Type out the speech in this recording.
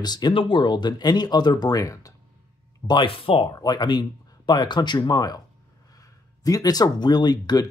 In the world than any other brand. By far. Like, I mean, by a country mile. It's a really good